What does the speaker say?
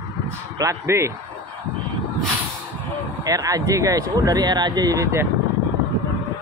Plat B. RAJ guys. Oh, dari RAJ unitnya.